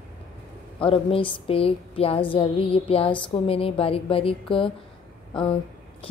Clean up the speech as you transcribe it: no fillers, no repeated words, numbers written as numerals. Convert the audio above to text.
और अब मैं इस पर प्याज डाल रही हूँ। ये प्याज को मैंने बारीक बारीक।